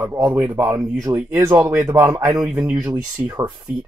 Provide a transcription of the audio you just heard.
All the way at the bottom, usually is all the way at the bottom. I don't even usually see her feet.